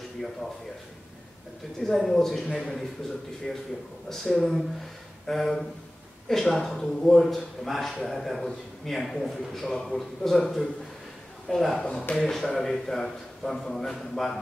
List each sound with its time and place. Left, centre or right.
1.8 s speech: centre
3.4 s a man's voice: centre
4.1 s a man's voice: centre
11.8 s a man's voice: centre